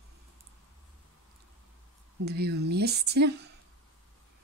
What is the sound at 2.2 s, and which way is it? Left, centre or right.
A woman's voice, right.